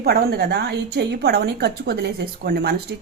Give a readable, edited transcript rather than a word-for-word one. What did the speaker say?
పొడవు ఉంది కదా, ఈ చెయ్యి పొడవుని ఖర్చు వదిలేసేసుకోండి. మనం స్టిచ్